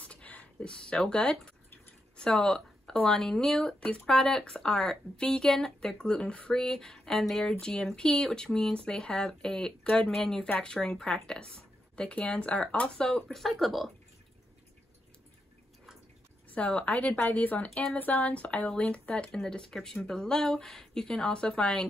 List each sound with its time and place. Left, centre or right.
0.0 s a woman's voice: left; by 13.9 s centre
16.4 s a woman's voice: left